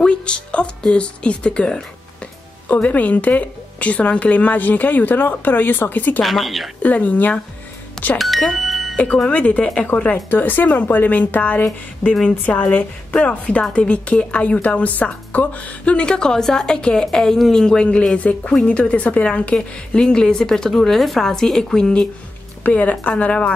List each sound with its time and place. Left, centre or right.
0.0 s speech: left
2.7 s a woman's voice: left
6.2 s speech: centre
6.8 s a woman's voice: left
8.2 s speech: centre
8.5 s music: centre
8.9 s a woman's voice: left
18.1 s speech: left
22.6 s speech: left